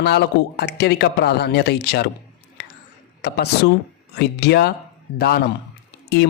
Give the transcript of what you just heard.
దానాలకు అత్యధిక ప్రాధాన్యత ఇచ్చారు. తపస్సు, విద్య, దానం ఈ